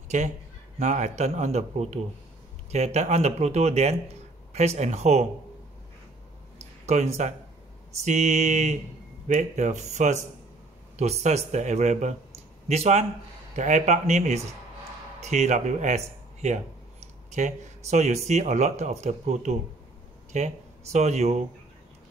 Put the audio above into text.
Okay, now I turn on the Bluetooth. Okay, turn on the Bluetooth, then press and hold. Go inside. See where the first to search the available. This one, the AirPlug name is TWS here. Okay, so you see a lot of the Bluetooth. Okay, so you